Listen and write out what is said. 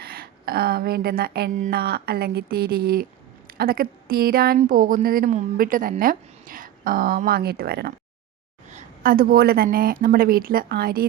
വേണ്ടുന്ന എണ്ണ അല്ലെങ്കിൽ തിരി അതൊക്കെ തീരാൻ പോകുന്നതിന് മുമ്പിട്ട് തന്നെ വാങ്ങിയിട്ട് വരണം. അതുപോലെ തന്നെ നമ്മുടെ വീട്ടിൽ അരി.